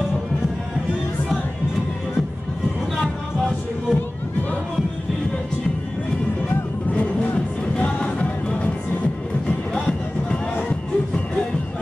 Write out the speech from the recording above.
É isso aí, o carnaval chegou, vamos nos divertir. Vamos nesse carnaval se divertir,